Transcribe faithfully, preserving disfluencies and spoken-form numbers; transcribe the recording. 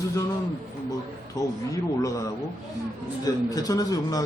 저는 뭐 더 위로 올라가고 이제 개천에서 용나.